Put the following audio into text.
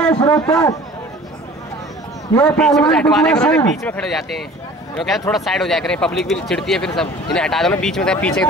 रोहतक। ये पहलवान बीच में खड़े जाते हैं, जो क्या थोड़ा साइड हो जाया करें, पब्लिक भी चिढ़ती है फिर सब, इन्हें हटा दो ना बीच में से, पीछे।